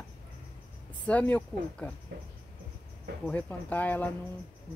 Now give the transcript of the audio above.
Zamioculca. Vou replantar ela num